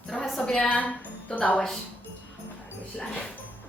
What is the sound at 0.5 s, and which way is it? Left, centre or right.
Speech, left.